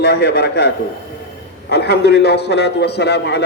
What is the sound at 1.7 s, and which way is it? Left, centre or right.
A man's voice, left.